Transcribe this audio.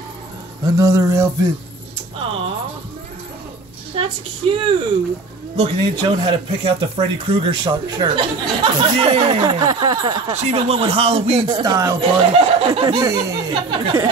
Another outfit. Aw, that's cute. Look, and Aunt Joan had to pick out the Freddy Krueger shirt. Yeah. She even went with Halloween style, buddy. Yeah.